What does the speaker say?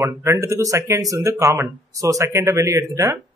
1 ரெண்டுத்துக்கும் செகண்ட்ஸ் வந்து common. So செகண்டை வெளியே எடுத்துட்டேன்.